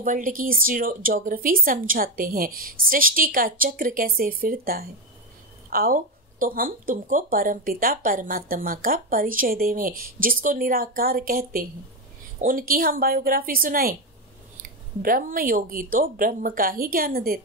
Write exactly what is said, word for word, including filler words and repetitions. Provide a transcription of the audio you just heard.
World की history geography समझाते हैं, सृष्टि का चक्र कैसे फिरता है। आओ तो हम तुमको परमपिता परमात्मा का परिचय देवें, जिसको निराकार कहते हैं। उनकी हम बायोग्राफी सुनाएं। ब्रह्म योगी तो ब्रह्म का ही ज्ञान देता।